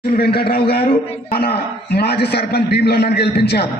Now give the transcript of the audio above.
వెంకట్రావు గారు, మన మాజీ సర్పంచ్ భీములన్నను గెలిపించారు.